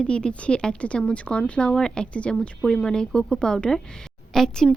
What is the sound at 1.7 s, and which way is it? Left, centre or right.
A woman's voice, left.